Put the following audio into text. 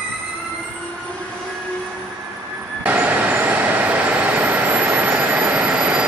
(no speech)